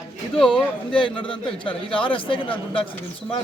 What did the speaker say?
ಇದು ಹಿಂದೆ ನಡೆದಂಥ ವಿಚಾರ. ಈಗ ಆ ರಸ್ತೆಗೆ ನಾನು ದುಡ್ಡು ಹಾಕ್ಸಿದ್ದೀನಿ ಸುಮಾರು.